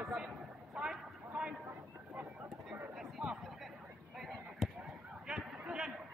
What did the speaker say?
Time.